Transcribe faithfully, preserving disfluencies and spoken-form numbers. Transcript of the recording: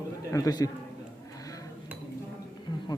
Itu sih.